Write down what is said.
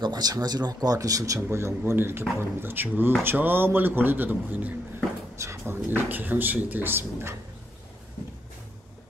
마찬가지로 과학기술정보연구원이 이렇게 보입니다. 쭉 저 멀리 고려대도 보이네요. 자, 이렇게 형성이 되어 있습니다.